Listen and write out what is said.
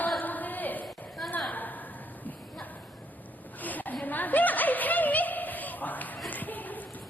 นั่นน่ะ เห็นไหม นี่มันไอ้เท่งนี่